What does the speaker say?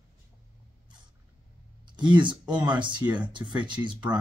He is almost here to fetch his bride.